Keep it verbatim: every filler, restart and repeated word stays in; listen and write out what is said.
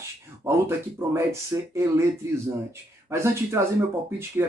Uma luta que promete ser eletrizante. Mas antes de trazer meu palpite, queria